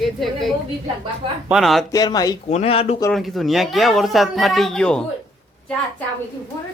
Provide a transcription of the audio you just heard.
મને બહુ બીક લાગે બાપા. પણ અત્યારમાં ઈ કોને આડું કરવાનું કીધું? ન્યા ક્યાં વરસાદ ફાટી ગયો? ચા ચા મૂકી ઉભો.